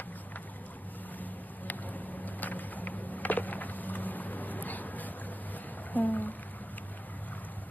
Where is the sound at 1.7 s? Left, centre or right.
Left.